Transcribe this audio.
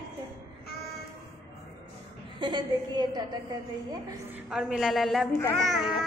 देखिए टाटा कर रही है और मेरा लल्ला भी टाटा करेगा।